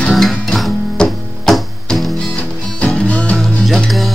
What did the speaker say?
Uma jaca.